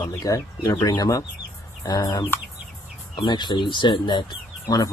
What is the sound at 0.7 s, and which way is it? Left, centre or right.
Speech, left.